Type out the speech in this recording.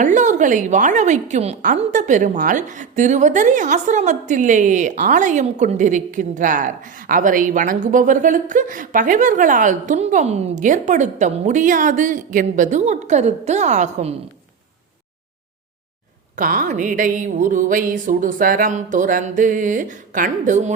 நல்லோர்களை வாழ வைக்கும் அந்த பெருமாள் திருவதரி ஆசிரமத்திலே ஆலயம் கொண்டிருக்கின்றார். அவரை வணங்குபவர்களுக்கு பகைவர்களால் துன்பம் ஏற்படுத்த முடியாது என்பது உட்கருத்து ஆகும். கானிடை உருவை சுடுசரம் துறந்து கண்டு.